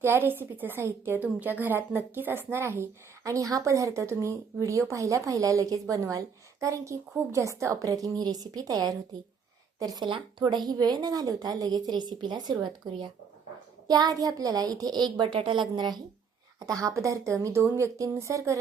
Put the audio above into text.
त्या रेसिपीचं साहित्य तुमच्या घरात नक्कीच असणार आहे आणि हा पदार्थ तुम्ही व्हिडिओ पाहिल्या पाहिल्या लगेच बनवाल, कारण की खूप जास्त अप्रतिम ही रेसिपी तयार होते. तर चला, थोडाही वेळ न घालवता लगेच रेसिपीला सुरुवात करूया. त्याआधी आपल्याला इथे एक बटाटा लागणार आहे. आता हा पदार्थ मी दोन व्यक्तींनुसार करत.